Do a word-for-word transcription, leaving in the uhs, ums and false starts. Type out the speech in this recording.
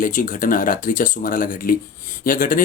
घटना रात्रीच्या सुमाराला घडली. या घटनेत.